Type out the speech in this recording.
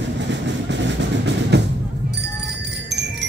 (no speech)